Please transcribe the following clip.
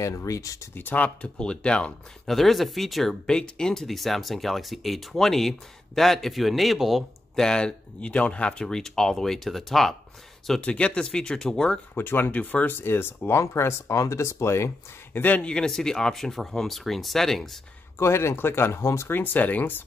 And reach to the top to pull it down. Now there is a feature baked into the Samsung Galaxy A20 that if you enable, that you don't have to reach all the way to the top. So to get this feature to work, what you want to do first is long press on the display, and then you're going to see the option for home screen settings. Go ahead and click on home screen settings.